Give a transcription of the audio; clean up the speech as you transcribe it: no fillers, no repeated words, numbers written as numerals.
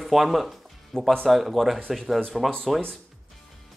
Forma, vou passar agora o restante das informações.